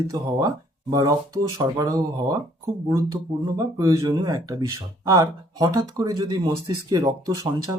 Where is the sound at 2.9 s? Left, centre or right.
Centre.